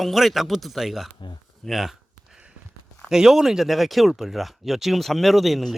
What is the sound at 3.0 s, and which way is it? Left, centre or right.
Speech, centre.